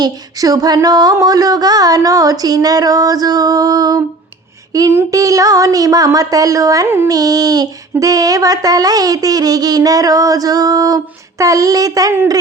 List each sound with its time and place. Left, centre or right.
0.0 s child singing: right
6.8 s a sound: right
7.1 s child singing: right